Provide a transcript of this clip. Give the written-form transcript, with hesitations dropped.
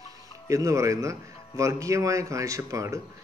എന്ന് പറയുന്ന വർഗീയമായ കാഴ്ചപ്പാട്.